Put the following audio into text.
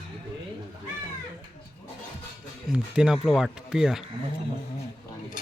ते ना आपलं वाटपी आहे.